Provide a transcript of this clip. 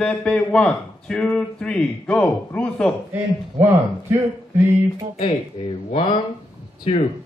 Step 1, 2, 3, go. Russo. And 1, 2, 3, 4, 8. 1, 2.